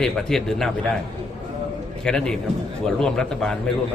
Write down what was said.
ประเทศเดินหน้าไปได้ แค่นั้นเองครับส่วนร่วมรัฐบาลไม่ร่วม